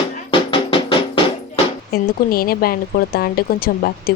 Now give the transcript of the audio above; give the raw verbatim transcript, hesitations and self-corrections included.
ఎందుకు నేనే బ్యాండ్ కొడతా అంటే కొంచెం భక్తి.